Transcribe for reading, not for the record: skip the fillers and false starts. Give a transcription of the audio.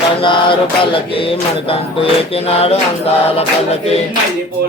బంగారు పల్లకి మణికంఠు ఎక్కినాడు అందాల పల్లకి. మల్లెపూల.